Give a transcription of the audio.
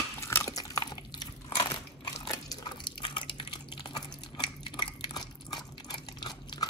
(no speech)